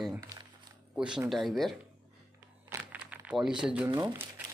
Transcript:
Question টাইপের পলিশের জন্য।